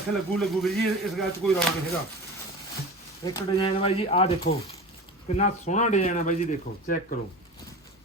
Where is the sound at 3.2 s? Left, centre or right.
Centre.